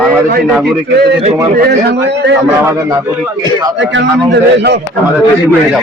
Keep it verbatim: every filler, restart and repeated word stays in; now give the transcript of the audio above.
বাংলাদেশি নাগরিকের যদি প্রমাণ থাকে, আমরা আমাদের নাগরিককে আমাদের দেশে নিয়ে যাব।